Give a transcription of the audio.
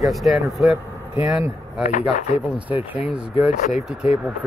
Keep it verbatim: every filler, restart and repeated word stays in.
You got standard flip, pin, uh, you got cables instead of chains is good, safety cable.